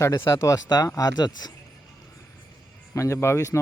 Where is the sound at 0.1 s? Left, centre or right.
Left.